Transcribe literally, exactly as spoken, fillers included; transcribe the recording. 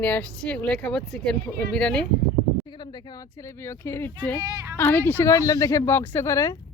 নিয়ে আসছি, এগুলোই খাবো, চিকেন বিরিয়ানি। গেলাম, দেখেন আমার ছেলে বিয়ে খেয়ে নিচ্ছে। আমি কিছু করে নিলাম, দেখে বক্সে করে।